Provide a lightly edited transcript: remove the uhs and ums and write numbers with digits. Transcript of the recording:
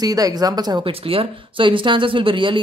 See the examples, I hope it's clear. So instances will be really